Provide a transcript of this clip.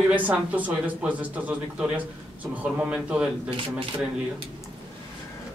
Vive Santos hoy después de estas dos victorias, su mejor momento del semestre en Liga?